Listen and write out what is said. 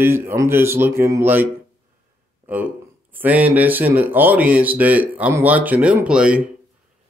I'm just looking like a fan that's in the audience that I'm watching them play.